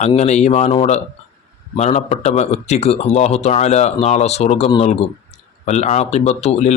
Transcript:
അങ്ങനെ ഈമാനോട് മരണപ്പെട്ട വ്യക്തിക്ക് അള്ളാഹു തആല നാളെ സ്വർഗം നൽകും. വൽ ആഖിബത്തു ലിൽ.